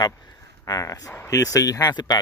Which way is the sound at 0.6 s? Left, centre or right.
Left.